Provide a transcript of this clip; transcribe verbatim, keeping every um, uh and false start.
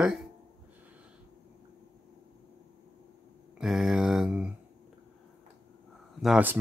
And now it's